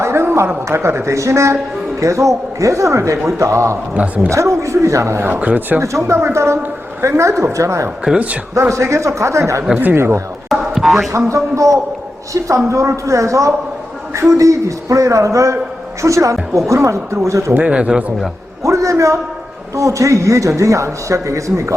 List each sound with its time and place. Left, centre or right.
0.0 s a woman's voice: right
3.9 s speech: right
4.3 s speech: right
5.2 s speech: right
6.1 s a woman's voice: right
8.1 s speech: centre
8.7 s speech: right
9.7 s a woman's voice: right
10.5 s boing: centre
11.3 s speech: right
12.6 s speech: right
17.5 s speech: right
18.6 s a sound: right
19.7 s speech: right